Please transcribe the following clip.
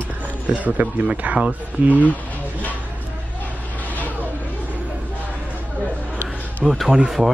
This look at Mikowski. Oh, 24.